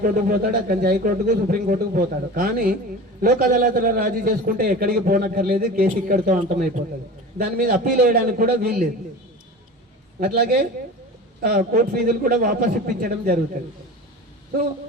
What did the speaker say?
కోర్టుకు పోతాడు, అక్కడి నుంచి హైకోర్టుకు, సుప్రీంకోర్టుకు పోతాడు. కానీ లోక్ అదాలత్లో రాజీ చేసుకుంటే ఎక్కడికి పోనక్కర్లేదు, కేసు ఇక్కడితో అంతమైపోతుంది. దాని మీద అప్పీల్ వేయడానికి కూడా వీల్లేదు. అట్లాగే కోర్టు ఫీజులు కూడా వాపస్ ఇప్పించడం జరుగుతుంది. సో